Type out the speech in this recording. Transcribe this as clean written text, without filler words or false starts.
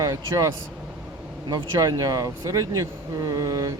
Час навчання в середніх.